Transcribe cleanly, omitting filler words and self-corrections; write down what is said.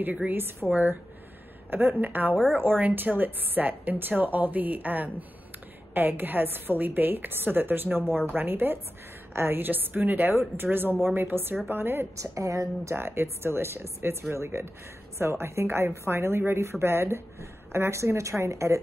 Degrees for about an hour or until it's set, until all the egg has fully baked so that there's no more runny bits. You just spoon it out, drizzle more maple syrup on it, and it's delicious. It's really good. So I think I am finally ready for bed. I'm actually going to try and edit.